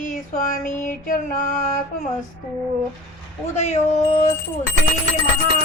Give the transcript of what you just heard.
स्वामी चरणार्पणमस्तु. उदयोस्तु Shri महा.